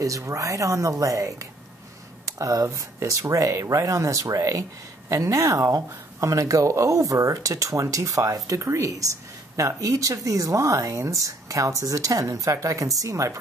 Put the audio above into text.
Is right on the leg of this ray, right on this ray. And now I'm going to go over to 25 degrees. Now each of these lines counts as a 10. In fact, I can see my